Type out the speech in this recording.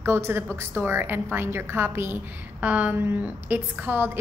Go to the bookstore and find your copy. It's called